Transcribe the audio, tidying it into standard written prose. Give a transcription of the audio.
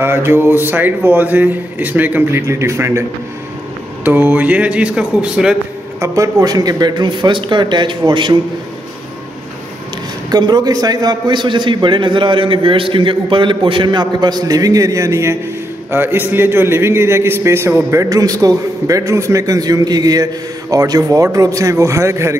जो side walls हैं इसमें कम्प्लीटली डिफरेंट है। तो ये है जी इसका खूबसूरत अपर पोर्शन के बेडरूम फर्स्ट का अटैच वॉशरूम। कमरों के साइज़ आपको इस वजह से भी बड़े नज़र आ रहे होंगे व्यूअर्स, क्योंकि ऊपर वाले पोर्शन में आपके पास लिविंग एरिया नहीं है, इसलिए जो लिविंग एरिया की स्पेस है वो बेडरूम्स में कंज्यूम की गई है और जो वार्डरोब्स हैं वो हर घर।